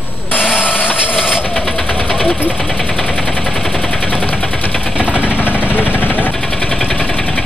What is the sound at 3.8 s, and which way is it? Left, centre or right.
Machine gun, left.